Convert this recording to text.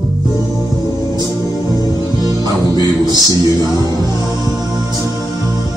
I won't be able to see you anymore.